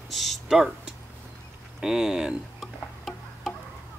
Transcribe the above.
Start. And.